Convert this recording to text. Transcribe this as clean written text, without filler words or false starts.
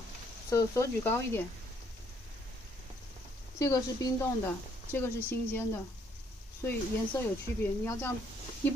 手举高一点。这个是冰冻的，这个是新鲜的，所以颜色有区别。你要这样，你。